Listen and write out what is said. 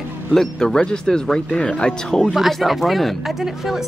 Look, the register is right there. I told you to stop running. I didn't feel it.